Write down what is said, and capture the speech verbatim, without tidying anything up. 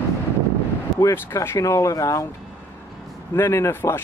Waves crashing all around, and then in a flash.